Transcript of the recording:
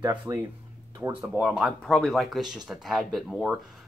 Definitely towards the bottom. I probably like this just a tad bit more.